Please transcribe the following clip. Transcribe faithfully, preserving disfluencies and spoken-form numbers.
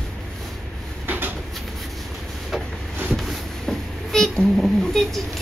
Did, did you